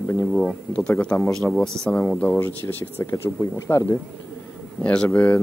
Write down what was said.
By nie było. Do tego tam można było sobie samemu dołożyć, ile się chce keczupu i musztardy. Nie, żeby